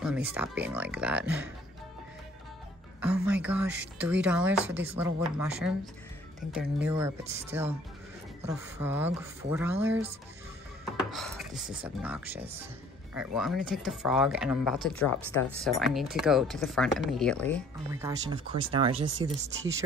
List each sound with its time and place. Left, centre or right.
0.0 s speech: centre
3.0 s speech: centre
6.9 s speech: centre
11.0 s speech: centre
17.9 s speech: centre